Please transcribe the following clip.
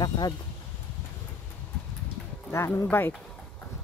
Lakad. Daming bike.